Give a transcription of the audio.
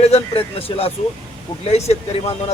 सगळेजण प्रयत्नशील असू. कुठल्याही शेतकरी बांधवांना.